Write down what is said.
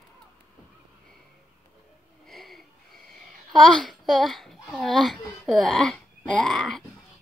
Ha ha ha ha.